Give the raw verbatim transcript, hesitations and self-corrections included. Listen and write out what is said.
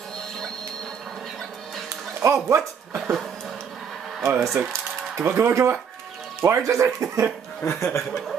Oh, what? Oh, that's like... Come on, come on, come on! Why are you just sitting there?